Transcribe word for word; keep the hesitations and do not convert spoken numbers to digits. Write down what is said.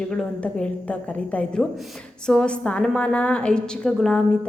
ಅಂತ ಹೇಳ್ತಾ ಕರೀತಾ ಇದ್ರು. ಸೊ ಸ್ಥಾನಮಾನ, ಐಚ್ಛಿಕ ಗುಲಾಮಿ.